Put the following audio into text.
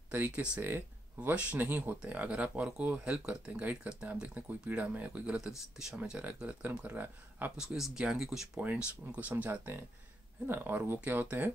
तरीके से वश नहीं होते हैं। अगर आप और को हेल्प करते हैं, गाइड करते हैं, आप देखते हैं कोई पीड़ा में है, कोई गलत दिशा में जा रहा है, गलत कर्म कर रहा है, आप उसको इस ज्ञान के कुछ पॉइंट्स उनको समझाते हैं, है ना, और वो क्या होते हैं?